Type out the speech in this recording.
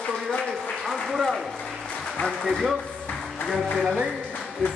Autoridades han jurado ante Dios y ante la ley.